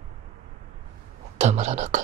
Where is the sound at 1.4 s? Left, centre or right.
Right.